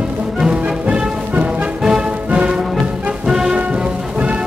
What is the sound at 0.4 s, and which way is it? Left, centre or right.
Music, centre.